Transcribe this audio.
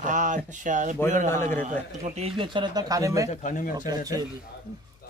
अच्छा, बॉयलर का अलग रहता है। तो टेस्ट भी अच्छा रहता है खाने में। खाने में अच्छा रहता है।